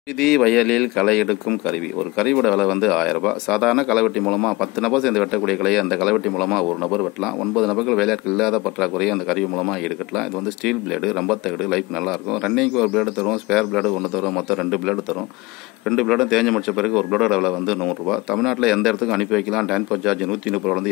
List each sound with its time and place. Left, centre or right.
0.2 s a man's voice: centre